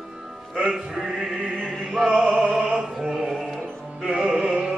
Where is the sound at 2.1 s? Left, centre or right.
Centre.